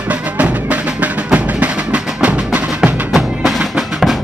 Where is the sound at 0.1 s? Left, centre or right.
Right.